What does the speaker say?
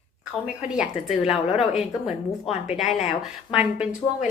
เขาไม่ค่อยได้อยากจะเจอเรา แล้วเราเองก็เหมือน move on ไปได้แล้ว มันเป็นช่วงเว